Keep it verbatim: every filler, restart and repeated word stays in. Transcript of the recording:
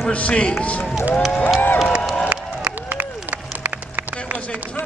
Overseas. It was a